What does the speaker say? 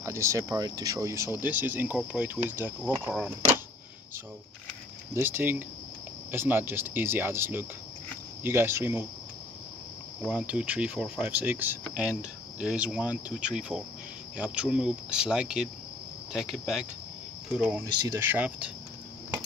I just separate to show you. So this is incorporate with the rocker arm. So this thing is not just easy as it look. You guys remove 1, 2, 3, 4, 5, 6, and there is 1, 2, 3, 4. You have to remove, slide it, take it back, put on. You see the shaft.